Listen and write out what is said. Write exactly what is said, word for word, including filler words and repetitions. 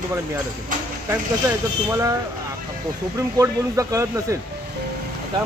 तुम्हाला मिळालं असेल. कारण कसं आहे, जर तुम्हाला सुप्रीम कोर्ट बोलून सुद्धा कळत नसेल आता.